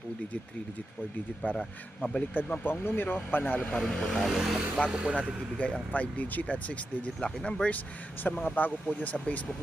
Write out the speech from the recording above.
2 digit, 3 digit, 4 digit para mabaliktad man po ang numero, panalo pa rin po tayo. At bago po natin ibigay ang 5 digit at 6 digit lucky numbers sa mga bago po dyan sa Facebook.